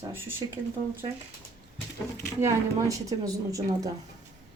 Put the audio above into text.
Şu şekilde olacak. Yani manşetimizin ucuna da.